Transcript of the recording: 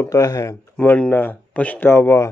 होता है, वरना पछतावा।